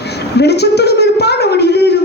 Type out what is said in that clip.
வெளிச்சத்திலும் இருப்பான், அவன் இருளிலும்.